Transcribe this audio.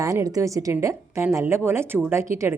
Pan എടുത്ത് വെച്ചിട്ടുണ്ട്. Pan നല്ലപോലെ ചൂടാക്കിയിട്ട്.